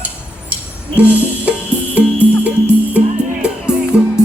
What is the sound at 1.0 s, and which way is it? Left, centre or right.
Music, right.